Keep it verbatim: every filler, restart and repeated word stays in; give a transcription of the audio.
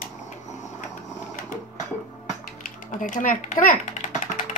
Okay, come here. Come here.